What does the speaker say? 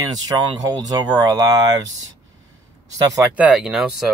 Strongholds over our lives, stuff like that, you know. So.